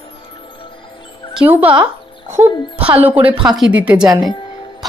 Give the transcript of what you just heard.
কেউ বা খুব ভালো করে ফাঁকি দিতে জানে।